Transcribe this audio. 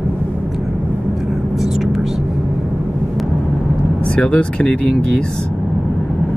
Strippers. See all those Canadian geese?